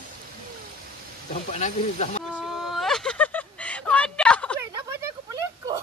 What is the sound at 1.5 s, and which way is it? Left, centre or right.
Speech, left.